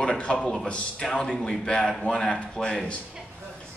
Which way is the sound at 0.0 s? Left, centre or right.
Left.